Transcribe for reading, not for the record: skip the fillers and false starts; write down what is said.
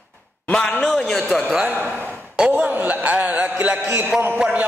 Maknanya tuan-tuan, orang laki-laki perempuan yang